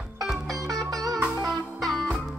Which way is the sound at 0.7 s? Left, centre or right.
Right.